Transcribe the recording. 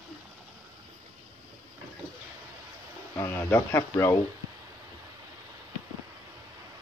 Đất hấp rượu.